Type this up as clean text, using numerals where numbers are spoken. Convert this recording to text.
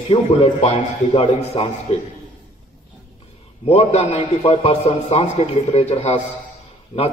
Few bullet points regarding Sanskrit. More than 95% Sanskrit literature has